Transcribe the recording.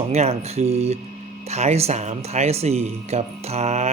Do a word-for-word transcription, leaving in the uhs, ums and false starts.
องอย่างคือ Type สาม Type สี่ กับ